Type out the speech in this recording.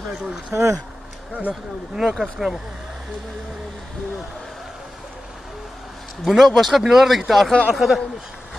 He. No kaskramo. Buna başka binalar da gitti. Arkada.